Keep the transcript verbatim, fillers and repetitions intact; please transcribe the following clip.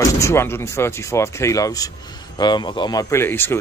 It's two hundred and thirty-five kilos. Um, I've got a mobility scooter.